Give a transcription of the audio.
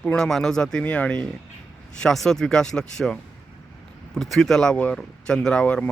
पूर्ण मानवजातीने आणि शाश्वत विकास लक्ष पृथ्वीतलावर, चंद्रावर.